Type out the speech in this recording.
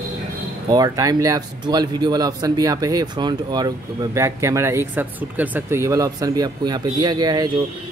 और time lapse dual video वाला option भी यहाँ पे है, फ्रंट और बैक कैमरा एक साथ शूट कर सकते हो, ये वाला ऑप्शन भी आपको यहाँ पे दिया गया है, जो।